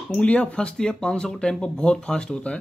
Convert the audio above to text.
उंगलियां फंसती है, 500 का टेम्पो बहुत फास्ट होता है।